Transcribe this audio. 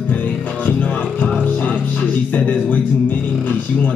Pay. She know I pop shit. She said there's way too many me. She want.